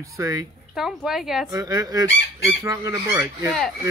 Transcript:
See? Don't break it. It's not going to break.